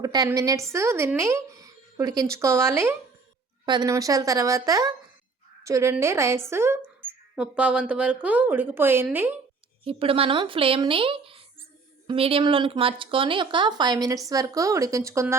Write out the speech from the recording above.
ఒక 10 మినిట్స్ దీన్ని ఉడికించుకోవాలి. 10 నిమిషాల తర్వాత చూడండి, రైస్ ముప్పావంతు వరకు ఉడికిపోయింది. ఇప్పుడు మనం ఫ్లేమ్ని మీడియంలోనికి మార్చుకొని ఒక 5 మినిట్స్ వరకు ఉడికించుకుందాం.